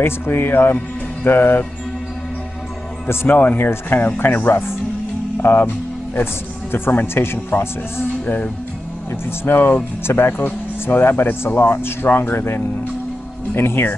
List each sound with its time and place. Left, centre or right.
0.0 s speech: left
3.1 s speech: left
6.7 s speech: left
9.4 s speech: left